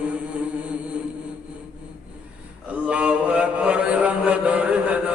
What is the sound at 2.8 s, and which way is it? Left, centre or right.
Mantra, right.